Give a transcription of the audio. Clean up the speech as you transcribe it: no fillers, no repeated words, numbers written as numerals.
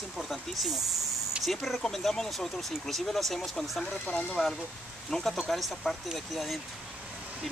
Importantísimo. Siempre recomendamos nosotros, inclusive lo hacemos cuando estamos reparando algo, nunca tocar esta parte de aquí adentro. Y